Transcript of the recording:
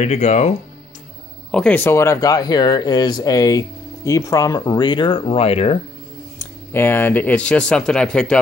Ready to go. Okay, so what I've got here is a EPROM reader writer, and it's just something I picked up.